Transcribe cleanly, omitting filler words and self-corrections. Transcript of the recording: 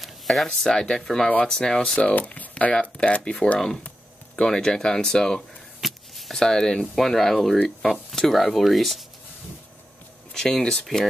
I got a side deck for my Watts now, so I got that before going to GenCon, so I sided in one rivalry, oh, two rivalries, Chain Disappearance.